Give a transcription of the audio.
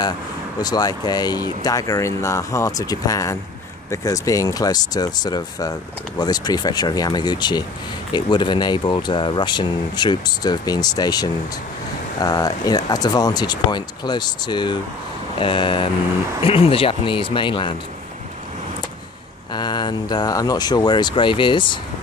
Was like a dagger in the heart of Japan, because being close to sort of, well, this prefecture of Yamaguchi, it would have enabled Russian troops to have been stationed at a vantage point close to the Japanese mainland. And I'm not sure where his grave is.